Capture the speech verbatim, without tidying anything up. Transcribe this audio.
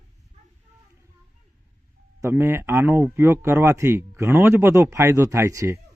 તમે આનો ઉપયોગ કરવાથી ઘણો જ બધો ફાયદો થાય છે.